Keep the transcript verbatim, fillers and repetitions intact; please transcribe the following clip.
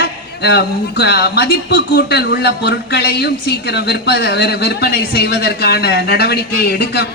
அம், க- மதிப்பு கூட்டல் உள்ள பொருட்களையும் சீக்கிரம் விற்ப விற்பனை செய்வதற்கான நடவடிக்கை எடுக்க.